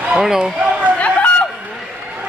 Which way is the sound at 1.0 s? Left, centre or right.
Left.